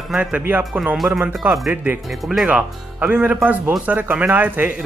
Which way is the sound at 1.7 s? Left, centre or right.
Right.